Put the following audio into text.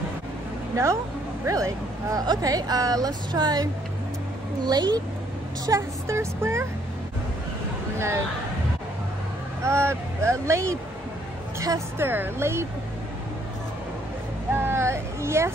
No? Really? Okay, let's try Leicester Square? No. Leicester. Yes.